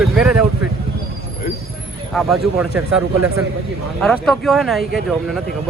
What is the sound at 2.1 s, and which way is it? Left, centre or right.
Speech, centre.